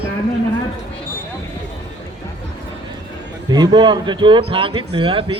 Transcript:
การด้วยนะครับ สีม่วงจะชูทางทิศเหนือสี